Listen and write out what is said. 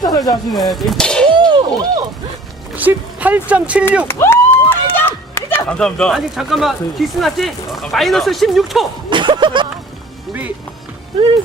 잘 자시네. 18.76. 감사합니다. 아니 잠깐만, 기스 났지? 마이너스 16초. 우리.